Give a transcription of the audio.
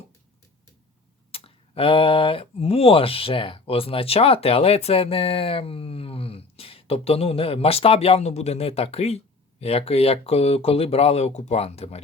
Може означати, але це не. Тобто, ну, масштаб явно буде не такий, як коли брали окупанти Маріуполь.